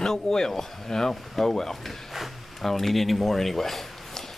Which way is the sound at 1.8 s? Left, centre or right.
Centre.